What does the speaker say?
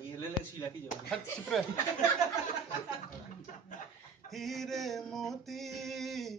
Le le sila ki jo. Sipre. Hire moti.